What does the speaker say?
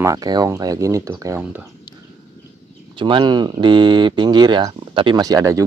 Keong kayak gini tuh, keong tuh. Cuman di pinggir ya, tapi masih ada juga.